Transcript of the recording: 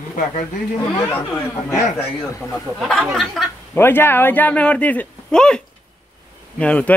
Hoy ya mejor dice. ¡Uy! Me gustó.